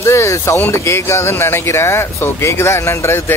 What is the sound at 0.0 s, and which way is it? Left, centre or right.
Speech, left.